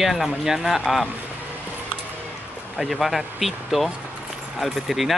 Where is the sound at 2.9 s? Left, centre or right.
Centre.